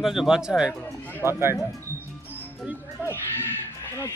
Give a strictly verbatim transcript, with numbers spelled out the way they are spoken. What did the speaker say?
جو بادشاهه آهي هڪڙو باقاعده.